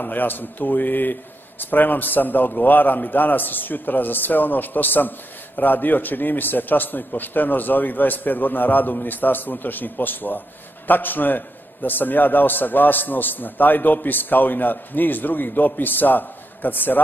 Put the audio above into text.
Ja sam tu i spreman sam da odgovaram i danas i sutra za sve ono što sam radio, čini mi se časno i pošteno za ovih 25 godina rada u Ministarstvu unutrašnjih poslova. Tačno je da sam ja dao saglasnost na taj dopis kao i na niz drugih dopisa kad se